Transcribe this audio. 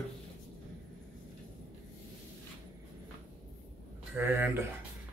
And